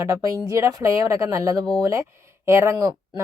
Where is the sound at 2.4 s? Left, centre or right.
Right.